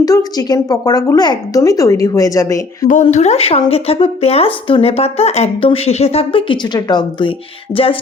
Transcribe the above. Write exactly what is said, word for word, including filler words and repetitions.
Chicken পকোড়াগুলো একদমই তৈরি হয়ে যাবে। বন্ধুরা, সঙ্গে থাকবে পেঁয়াজ, ধনেপাতা, একদম শেষে থাকবে কিছুটা টক দই। জাস্ট।